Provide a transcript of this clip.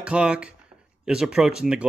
Black Hawk is approaching the